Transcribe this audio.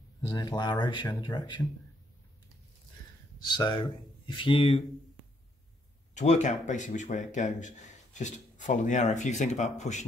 There's a little arrow showing the direction. So if you, to work out basically which way it goes, just follow the arrow. If you think about pushing